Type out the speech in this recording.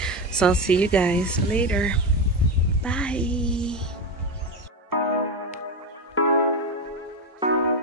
So I'll see you guys later. Bye.